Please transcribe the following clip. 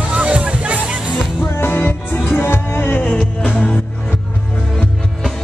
Afraid to care.